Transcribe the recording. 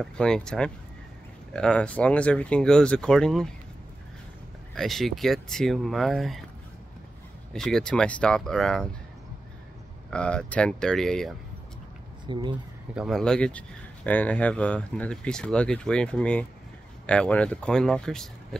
Plenty of time. As long as everything goes accordingly, I should get to my stop around 10:30 a.m. See me? I got my luggage, and I have another piece of luggage waiting for me at one of the coin lockers.